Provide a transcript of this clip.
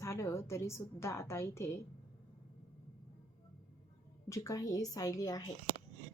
झालं तरीसुद्धा आता इथे जी काही सायली आहे.